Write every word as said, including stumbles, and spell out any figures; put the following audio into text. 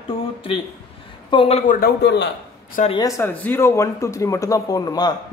Two three. இப்போ உங்களுக்கு ஒரு டவுட் வரலாம், சார் ஏன் sir zero one two three மட்டும்தான் போடணுமா?